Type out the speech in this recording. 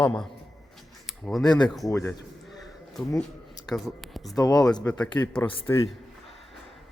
Вони не ходять. Тому, здавалось би, такий простий.